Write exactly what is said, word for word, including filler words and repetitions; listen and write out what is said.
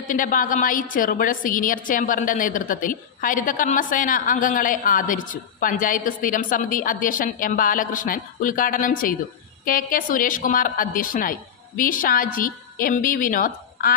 ത്തിന്റെ ഭാഗമായി ചെറുപുഴ സീനിയർ ചേംബറിന്റെ നേതൃത്വത്തിൽ ഹരിതകർമ്മസേന അംഗങ്ങളെ ആദരിച്ചു. പഞ്ചായത്ത് സ്ഥിരം സമിതി അധ്യക്ഷൻ എം ബാലകൃഷ്ണൻ ഉദ്ഘാടനം ചെയ്തു. കെ കെ സുരേഷ് കുമാർ അധ്യക്ഷനായി. V Shaji, M B Vinod, R.